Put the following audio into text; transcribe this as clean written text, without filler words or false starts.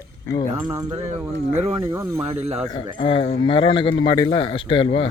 ಏನಂದರೆ ಒಂದು ಮೆರವಣಿಗೆ ಒಂದು ಮಾಡಿಲ್ಲ ಅಷ್ಟೇ. ಮೆರವಣಿಗೆ ಒಂದು ಮಾಡಿಲ್ಲ ಅಷ್ಟೇ ಅಲ್ವಾ?